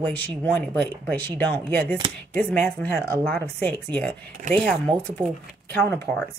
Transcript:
Way she wanted, but she don't. Yeah, this masculine had a lot of sex. Yeah, they have multiple counterparts.